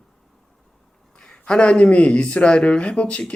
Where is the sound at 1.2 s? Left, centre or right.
Centre.